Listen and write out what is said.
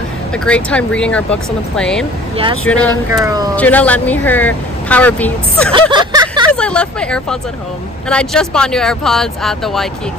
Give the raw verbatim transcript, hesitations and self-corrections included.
A great time reading our books on the plane. Juna, Yes, reading girls. Juna lent me her Power Beats because I left my AirPods at home. And I just bought new AirPods at the Waikiki.